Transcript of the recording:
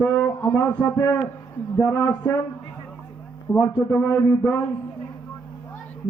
তো আমার সাথে যারা আসছেন, আমার ছোট ভাই হৃদয়।